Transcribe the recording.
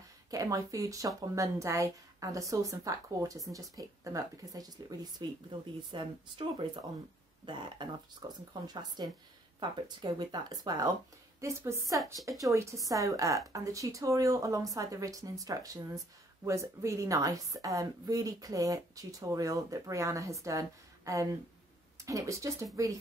Getting my food shop on Monday, and I saw some fat quarters and just picked them up because they just look really sweet with all these strawberries on there, and I've just got some contrasting fabric to go with that as well. This was such a joy to sew up, and the tutorial alongside the written instructions was really nice, really clear tutorial that Brianna has done, and it was just a really